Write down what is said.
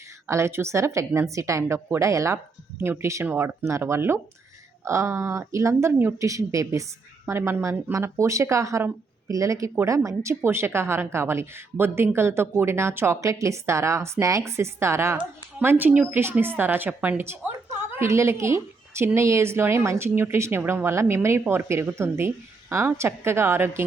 అలాగే చూసారా, ప్రెగ్నెన్సీ టైంలో కూడా ఎలా న్యూట్రిషన్ వాడుతున్నారు వాళ్ళు. వీళ్ళందరూ న్యూట్రిషన్ బేబీస్. మరి మన పోషకాహారం పిల్లలకి కూడా మంచి పోషకాహారం కావాలి. బొద్దింకలతో కూడిన చాక్లెట్లు ఇస్తారా, స్నాక్స్ ఇస్తారా, మంచి న్యూట్రిషన్ ఇస్తారా చెప్పండి? పిల్లలకి చిన్న ఏజ్లోనే మంచి న్యూట్రిషన్ ఇవ్వడం వల్ల మెమరీ పవర్ పెరుగుతుంది, చక్కగా ఆరోగ్యం.